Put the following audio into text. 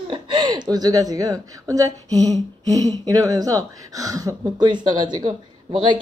우주가 지금 혼자 이러면서 웃고 있어가지고 뭐가.